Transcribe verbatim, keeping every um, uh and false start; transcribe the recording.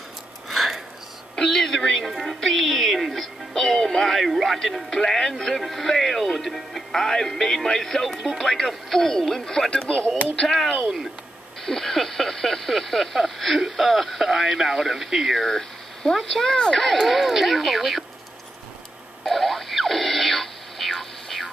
Blithering beans! All my rotten plans have failed. I've made myself look like a fool in front of the whole town. uh, I'm out of here. Watch out! Hey, careful with...